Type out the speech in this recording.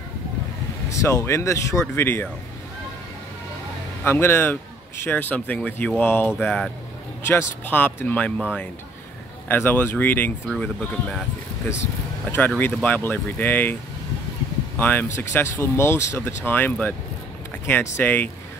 So in this short video, I'm going to share something with you all that just popped in my mind as I was reading through the book of Matthew, because I try to read the Bible every day. I'm successful most of the time, but I can't say